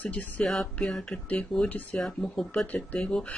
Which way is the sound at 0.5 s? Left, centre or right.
Centre.